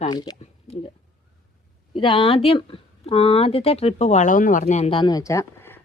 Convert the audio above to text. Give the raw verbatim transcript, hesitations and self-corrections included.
കാണിക്കാം. ഇത് ഇതാദ്യം ആദ്യത്തെ ട്രിപ്പ് വളമെന്ന് പറഞ്ഞാൽ എന്താണെന്ന് വെച്ചാൽ.